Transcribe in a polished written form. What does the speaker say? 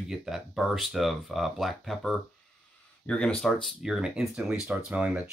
You get that burst of black pepper. You're going to instantly start smelling that.